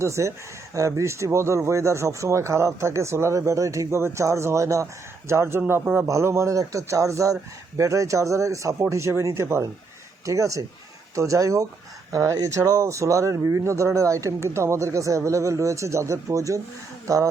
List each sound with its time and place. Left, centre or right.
0.0 s speech: right